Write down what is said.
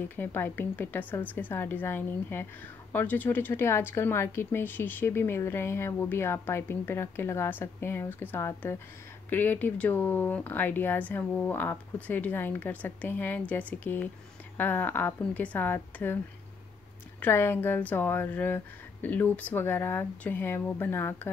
देख रहे हैं पाइपिंग पे टसल्स के साथ डिज़ाइनिंग है। और जो छोटे छोटे आजकल मार्केट में शीशे भी मिल रहे हैं वो भी आप पाइपिंग पे रख के लगा सकते हैं। उसके साथ क्रिएटिव जो आइडियाज़ हैं वो आप खुद से डिज़ाइन कर सकते हैं, जैसे कि आप उनके साथ ट्रायंगल्स और लूप्स वगैरह जो हैं वो बनाकर।